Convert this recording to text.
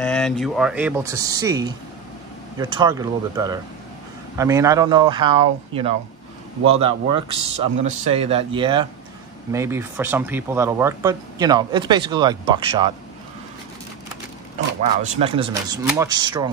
And you are able to see your target a little bit better. I mean, I don't know how, you know, well that works. I'm going to say that, yeah, maybe for some people that'll work, but, you know, it's basically like buckshot. Oh, wow, this mechanism is much stronger.